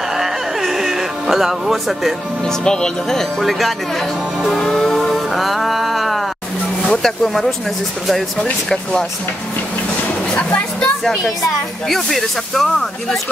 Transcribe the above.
Παλαβώσατε. Χουλιγάνετε. Вот такое мороженое здесь продают. Смотрите, как классно. Ποιο πήρες αυτό?